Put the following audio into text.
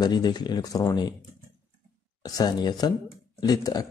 بريدك الإلكتروني ثانية للتأكد.